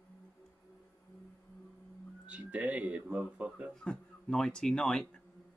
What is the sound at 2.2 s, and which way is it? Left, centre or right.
Speech, centre.